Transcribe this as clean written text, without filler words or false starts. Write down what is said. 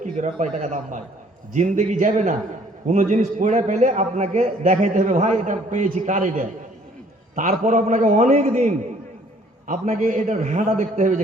কি করে কয় টাকা দাম ভাই, জিন্দেগি যাবে না। কোনো জিনিস পড়ে পেলে আপনাকে দেখাইতে হবে, ভাই এটা পেয়েছি, কার এটা। তারপর আপনাকে অনেক দিন আপনাকে এটার ঘাঁটা দেখতে হবে যে।